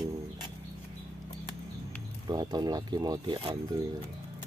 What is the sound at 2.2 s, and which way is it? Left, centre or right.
Speech, centre.